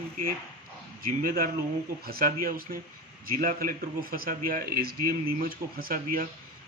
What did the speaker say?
के जिम्मेदार लोगों को फंसा दिया उसने, जिला कलेक्टर को फंसा दिया, एसडीएम नीमच को फंसा दिया।